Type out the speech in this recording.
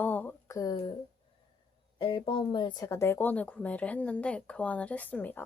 그 앨범을 제가 4권을 구매를 했는데 교환을 했습니다.